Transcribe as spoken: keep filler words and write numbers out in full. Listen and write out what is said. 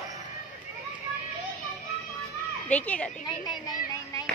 देखिएगा, नहीं नहीं नहीं नहीं नहीं।